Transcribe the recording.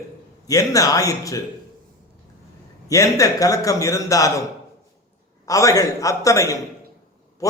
என்ன ஆயிற்று? எந்த கலக்கம் இருந்தாலும் அவைகள் அத்தனையும்.